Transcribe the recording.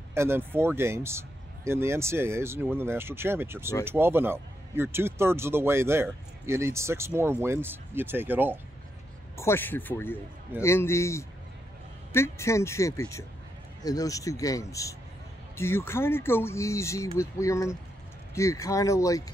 And then 4 games in the NCAAs, and you win the national championship. So you're 12-0. You're 2/3 of the way there. You need 6 more wins. You take it all. Question for you. Yeah. In the Big Ten championship, in those 2 games, do you kind of go easy with Wierman? Do you kind of like